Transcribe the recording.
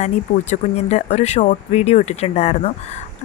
ഞാൻ ഈ പൂച്ചക്കുഞ്ഞിന്റെ ഒരു ഷോർട്ട് വീഡിയോ ഇട്ടിട്ടുണ്ടായിരുന്നു.